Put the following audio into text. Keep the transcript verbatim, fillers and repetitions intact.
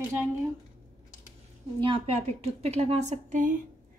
जाएंगे हम। यहाँ पे आप एक टूथपिक लगा सकते हैं।